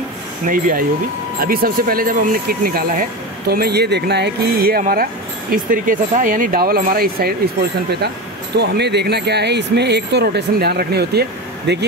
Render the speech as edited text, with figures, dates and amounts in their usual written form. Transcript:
नहीं भी आई होगी। अभी सबसे पहले जब हमने किट निकाला है तो हमें ये देखना है कि ये हमारा इस तरीके से था, यानी डावल हमारा इस साइड इस पोजीशन पे था। तो हमें देखना क्या है, इसमें एक तो रोटेशन ध्यान रखनी होती है। देखिए।